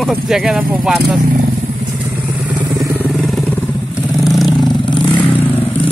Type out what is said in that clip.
Ojek apa pantes.